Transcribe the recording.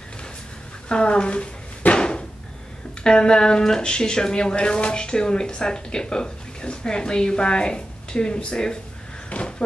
And then she showed me a lighter wash too, and we decided to get both because apparently you buy two and you save.